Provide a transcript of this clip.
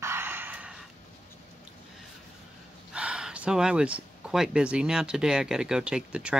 So I was quite busy. Now today I got to go take the trash.